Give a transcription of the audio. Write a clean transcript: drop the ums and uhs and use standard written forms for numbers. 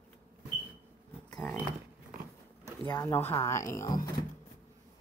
Okay. Y'all know how I am.